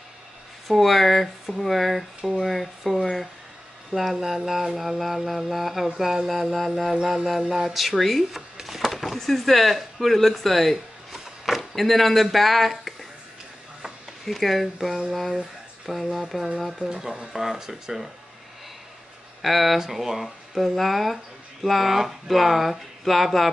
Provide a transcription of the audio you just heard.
4 4 4 4 la la la la la la la oh blah la la la la la la tree. This is what it looks like. And then on the back, it goes blah la blah la blah la blah. 5, 6, 7. Blah blah blah blah blah blah.